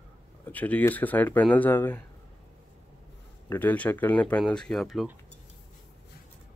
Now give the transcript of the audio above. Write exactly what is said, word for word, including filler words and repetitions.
अच्छा जी, ये इसके साइड पैनल्स आ गए, डिटेल चेक कर लें पैनल्स की आप लोग।